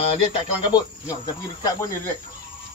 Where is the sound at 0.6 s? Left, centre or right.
Centre.